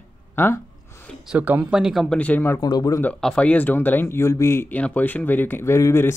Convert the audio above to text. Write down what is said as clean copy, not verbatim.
ಹಾಂ, so company company change ಮಾಡ್ಕೊಂಡು ಹೋಗ್ಬಿಟ್ಟು ಒಂದು 5 years down the line you will be in a position where will be.